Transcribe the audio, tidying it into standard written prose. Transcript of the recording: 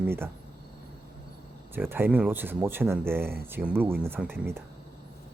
제가 타이밍을 놓쳐서 못 쳤는데 지금 물고 있는 상태입니다.